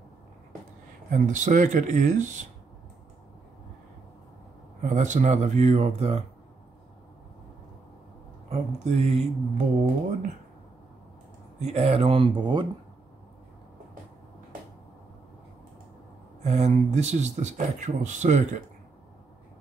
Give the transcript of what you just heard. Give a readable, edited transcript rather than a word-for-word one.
And the circuit is, oh, that's another view of the board, the add-on board. And this is the actual circuit.